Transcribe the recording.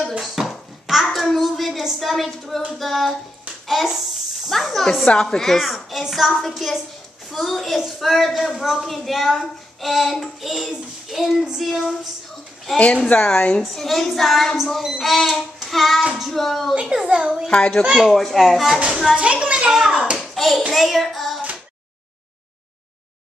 Sugars. After moving the stomach through the esophagus, food is further broken down and is enzymes and hydrochloric acid. Take them in the house. A layer of.